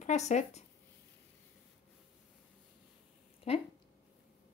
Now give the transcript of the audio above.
Press it. Okay.